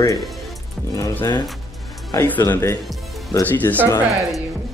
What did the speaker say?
You know what I'm saying? How you feeling, babe? Look, she just smiled. So proud of you.